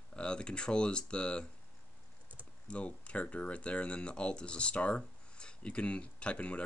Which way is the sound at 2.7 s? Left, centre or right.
Left.